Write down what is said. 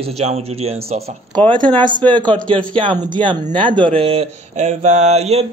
جمع و جوری انصافا. قابلیت نصب کارت گرافیک عمودی هم نداره و یه.